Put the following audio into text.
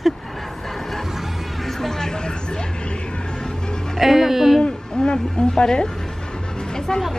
Como un pared. Esa la.